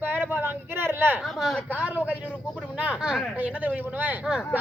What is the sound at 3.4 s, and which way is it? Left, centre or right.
Speech, centre.